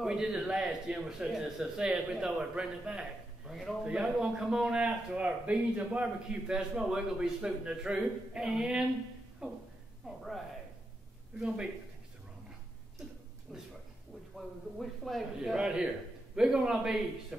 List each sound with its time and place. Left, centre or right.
0.0 s speech: centre
6.4 s speech: centre
10.0 s speech: centre
11.3 s speech: centre
13.5 s a man's voice: centre
15.5 s speech: centre